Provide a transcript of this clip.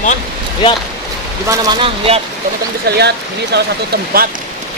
Lihat di mana-mana, lihat teman-teman bisa lihat ini salah satu tempat.